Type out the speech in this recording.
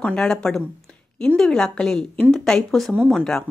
கொண்டாடப்படும் இந்து விழாக்களில் இந்த தைப்பூசமும் ஒன்றாகும்.